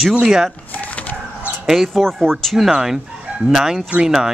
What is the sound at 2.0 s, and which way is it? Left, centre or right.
Speech, centre.